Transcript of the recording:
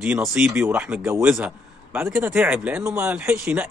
دي نصيبي وراح متجوزها. بعد كده تعب لأنه ما لحقش ينقي.